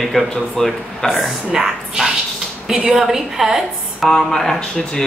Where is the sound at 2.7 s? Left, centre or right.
Centre.